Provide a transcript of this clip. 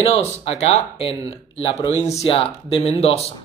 Menos acá en la provincia de Mendoza.